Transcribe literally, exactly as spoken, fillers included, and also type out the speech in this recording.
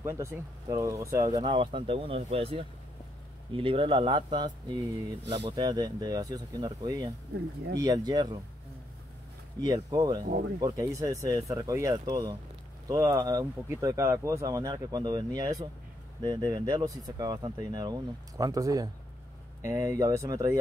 Cuenta, sí, pero o sea, ganaba bastante uno, se puede decir. Y libré las latas y las botellas de, de gaseosa que uno recogía. El hierro. Y el hierro. Y el cobre, cobre. Porque ahí se, se, se recogía de todo. Todo, un poquito de cada cosa, de manera que cuando venía eso, de, de venderlo, sí sacaba bastante dinero uno. ¿Cuánto hacía? Eh, y a veces me traía